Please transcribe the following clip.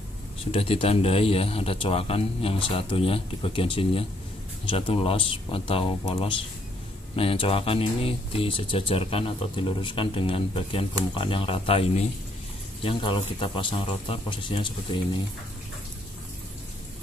Sudah ditandai ya, ada coakan yang satunya di bagian sini ya, yang satu los atau polos. Nah, yang coakan ini disejajarkan atau diluruskan dengan bagian permukaan yang rata ini, yang kalau kita pasang rotor posisinya seperti ini.